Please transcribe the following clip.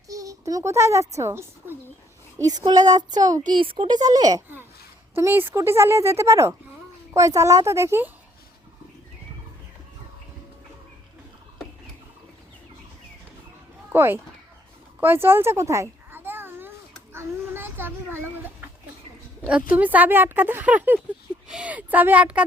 তুমি কোথায় যাচ্ছ? স্কুলে যাচ্ছ। কি স্কুটি চালিয়ে? তুমি স্কুটি চালিয়ে যেতে পারো? কই চালাও তো দেখি। কই কই চলছে কোথায়? আমি মনে হয় চাবি ভালো করে আটকাতে। তুমি চাবি আটকাতে পারো? চাবি আটকাতে।